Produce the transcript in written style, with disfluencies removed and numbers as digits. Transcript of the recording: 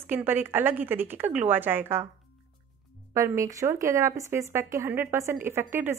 Skin पर एक अलग ही तरीके का ग्लो आ जाएगा। पर मेक श्योर कि अगर आप इस फेस पैक के 100% इफेक्टिव।